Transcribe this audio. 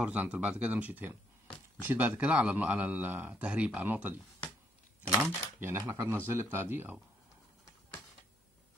Horizontal. بعد كده مشيت هنا، مشيت بعد كده على التهريب على النقطة دي، تمام. يعني إحنا خدنا الظل بتاع دي اهو.